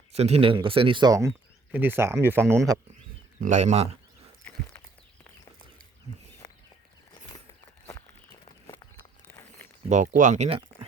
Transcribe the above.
เส้นที่หนึ่งกับเส้นที่สองเส้นที่สามอยู่ฝั่งนู้นครับ ไหลมา บ่อกว้างนี้เนี่ย